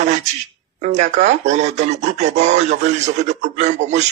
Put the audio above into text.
Waiti. D'accord. Voilà, dans le groupe là-bas, ils avaient des problèmes. Bon, moi, je